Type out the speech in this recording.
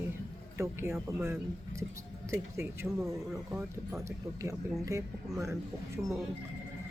โตเกียวประมาณ14 ชั่วโมง แล้วก็ต่อจากโตเกียวไปกรุงเทพก็ประมาณ 6 ชั่วโมง